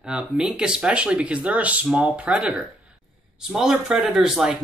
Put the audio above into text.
Mink especially, because they're a small predator. Smaller predators like